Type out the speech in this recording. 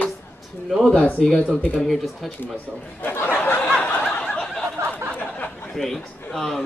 To know that so you guys don't think I'm here just touching myself. Great.